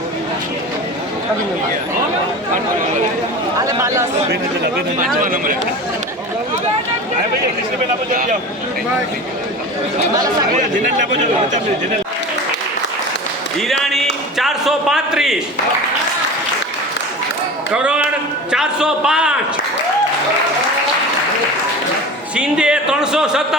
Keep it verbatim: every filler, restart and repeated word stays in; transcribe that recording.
હિરાણી ચારસો પાંત્રીસ, કરણ ચારસો પાંચ, શિંદે ત્રણસો સત્તાવન.